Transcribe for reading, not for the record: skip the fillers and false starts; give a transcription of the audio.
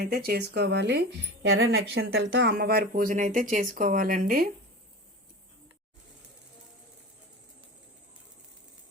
అయితే చేసుకోవాలి. ఎర్ర నక్షంతలతో అమ్మవారి పూజనైతే చేసుకోవాలండి.